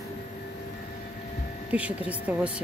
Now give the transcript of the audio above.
1308.